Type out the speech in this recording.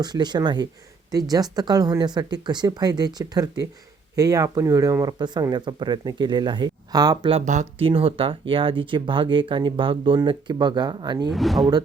संश्लेषण आहे ते जास्त काळ होण्यासाठी कसे फायद्याचे ठरते हे या आपण व्हिडिओमार्फत सांगण्याचा प्रयत्न केलेला आहे. हा आपला भाग 3 होता. या आधीचे भाग 1 आणि भाग 2 नक्की बघा आणि आवडत.